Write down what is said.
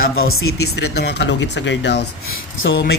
Davao City Street ng mga kalugit sa guard house. So may